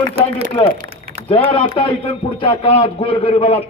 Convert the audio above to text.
सांगितलं, जर आता इथून पुढच्या काळात गोरगरिबाला.